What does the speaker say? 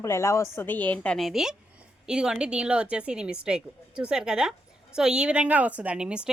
ఎలా వస్తుంది ఏంటనేది. ఇదిగోండి, దీనిలో వచ్చేసి ఇది మిస్టేక్ చూసారు కదా. సో ఈ విధంగా వస్తుందండి మిస్టేక్.